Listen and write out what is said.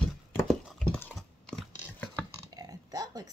There, that looks